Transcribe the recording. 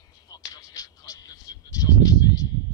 Fucked up haircut, listen to Jodeci.